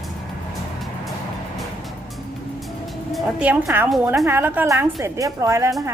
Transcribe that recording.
เตรียมขาหมูนะคะ แล้วก็ล้างเสร็จเรียบร้อยแล้วนะคะ